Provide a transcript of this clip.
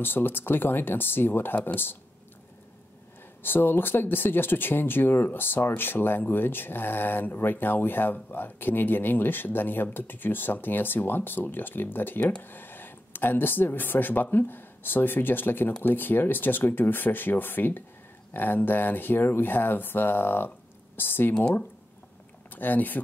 So let's click on it and see what happens. So it looks like this is just to change your search language, and right now we have Canadian English. Then you have to choose something else you want, so we'll just leave that here. And this is the refresh button. So if you just like, click here, it's just going to refresh your feed. And then here we have see more. And if you